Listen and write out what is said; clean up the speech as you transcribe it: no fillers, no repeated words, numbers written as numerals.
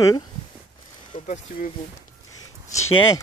Faut pas si tu veux, Tiens.